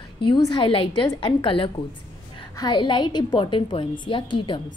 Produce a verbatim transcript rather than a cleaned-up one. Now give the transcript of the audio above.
Use highlighters and color codes. Highlight important points या की terms.